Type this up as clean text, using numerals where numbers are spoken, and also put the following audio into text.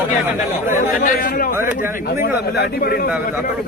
അതായത് നിങ്ങൾ തമ്മിൽ അടിപിടി ഉണ്ടാവരുത്, അത്ര.